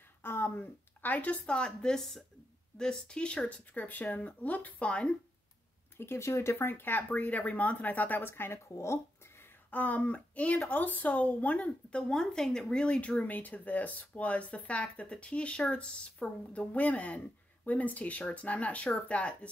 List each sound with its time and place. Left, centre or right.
0.2 s a woman's voice: left; by 5.1 s centre
5.9 s speech: left
12.1 s speech: centre